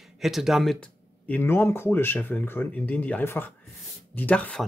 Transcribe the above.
Hätte damit enorm Kohle scheffeln können, indem die einfach die Dachpfannen